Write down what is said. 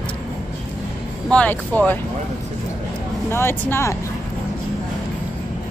More like 4. No, it's not.